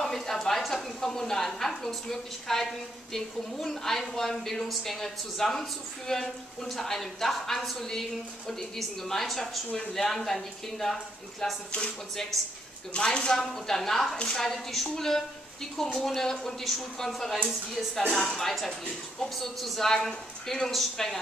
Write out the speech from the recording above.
Mit erweiterten kommunalen Handlungsmöglichkeiten den Kommunen einräumen, Bildungsgänge zusammenzuführen, unter einem Dach anzulegen und in diesen Gemeinschaftsschulen lernen dann die Kinder in Klassen 5 und 6 gemeinsam und danach entscheidet die Schule, die Kommune und die Schulkonferenz, wie es danach weitergeht. Ob sozusagen Bildungsstränge